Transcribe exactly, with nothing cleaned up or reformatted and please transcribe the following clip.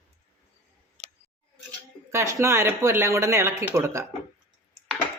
കഷ്ണം അരപ്പും എല്ലാം കൂടെ ഒന്ന് ഇളക്കി കൊടുക്കാം.